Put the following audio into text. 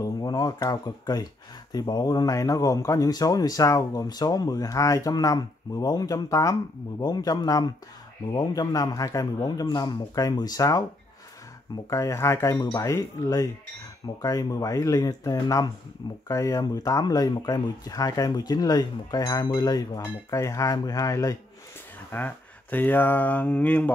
Lượng của nó cao cực kỳ. Thì bộ này nó gồm có những số như sau, gồm số 12.5, 14.8, 14.5, 14.5, hai cây 14.5, một cây 16, một cây hai cây 17 ly, một cây 17 ly 5, một cây 18 ly, một cây 12 cây 19 ly, một cây 20 ly và một cây 22 ly. Thì nguyên bộ.